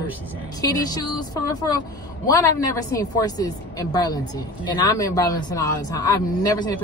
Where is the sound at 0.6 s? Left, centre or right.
Centre.